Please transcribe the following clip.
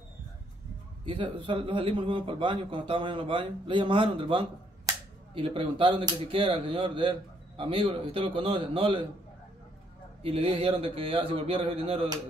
Y salimos fuimos para el baño, cuando estábamos en los baños, le llamaron del banco y le preguntaron de que siquiera al señor de él, amigo, ¿usted lo conoce? No, le dijo. Y le dijeron de que ya si volvía a recibir dinero.